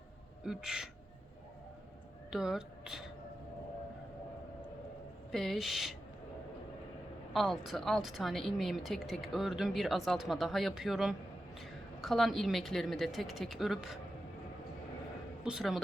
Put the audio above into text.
3, 4, 5, 6. 6 tane ilmeğimi tek tek ördüm. Bir azaltma daha yapıyorum. Kalan ilmeklerimi de tek tek örüp bu sıramı